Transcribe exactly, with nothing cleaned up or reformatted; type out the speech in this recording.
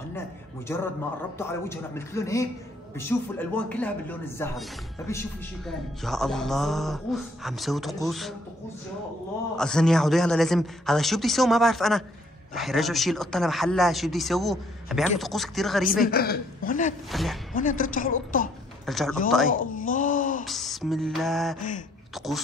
مهند مجرد ما قربتوا على وجههم عملت لهم هيك بيشوفوا الألوان كلها باللون الزهري، ما بيشوفوا شيء ثاني. يا الله، عم سوي طقوس. طقوس يا الله. أظن يا عدي هلا لازم، هذا شو بده يسوي ما بعرف أنا. رح يرجعوا شيء القطة لمحلها، شو بده يسووا؟ عم بيعملوا طقوس كثير غريبة. مهند مهند رجعوا القطة. رجعوا القطة. يا الله، بسم الله، طقوس.